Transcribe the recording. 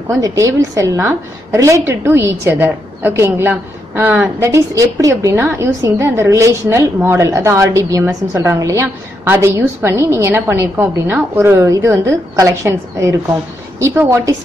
இந்த டேபிள்ஸ் எல்லாம் related to each other, ஓகேங்களா? That is எப்படி அப்படின்னா யூசிங் அந்த ரிலேஷனல் மாடல், அதான் RDBMS சொல்றாங்க இல்லையா, அதை யூஸ் பண்ணி நீங்க என்ன பண்ணிருக்கோம் அப்படின்னா ஒரு இது வந்து கலெக்ஷன்ஸ் இருக்கும். இப்போ what is